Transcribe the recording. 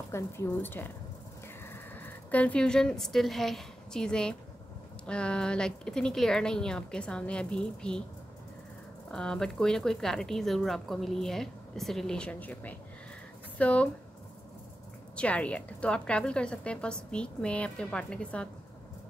Confused हैं, confusion still है, चीज़ें लाइक इतनी क्लियर नहीं है आपके सामने अभी भी, बट कोई ना कोई क्लैरिटी ज़रूर आपको मिली है इस रिलेशनशिप में। सो चैरियट, तो आप ट्रैवल कर सकते हैं फर्स्ट वीक में अपने पार्टनर के साथ।